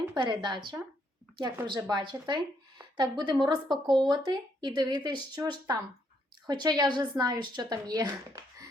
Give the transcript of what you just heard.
Передача, як ви вже бачите. Так, будемо розпаковувати і дивитися, що ж там. Хоча я вже знаю, що там є.